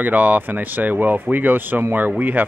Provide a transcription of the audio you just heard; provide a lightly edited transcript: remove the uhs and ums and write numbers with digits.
It off and they say, well, if we go somewhere, we have